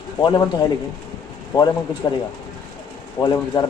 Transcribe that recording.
Paul Heyman तो है, लेकिन पॉल हेमन कुछ करेगा। पॉल हेमन बेचारा।